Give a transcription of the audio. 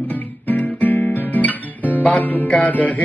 Batucada.